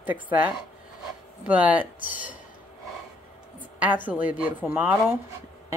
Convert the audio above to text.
Fix that. But it's absolutely a beautiful model.